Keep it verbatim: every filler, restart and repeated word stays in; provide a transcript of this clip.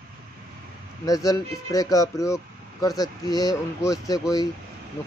Nasal spray का प्रयोग कर सकती है, उनको इससे कोई।